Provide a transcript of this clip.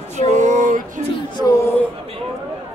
Ciccio, Ciccio.